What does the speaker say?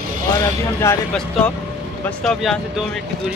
और अभी हम जा रहे हैं bus stop. Bus stop यहाँ से 2 मिनट की दूरी।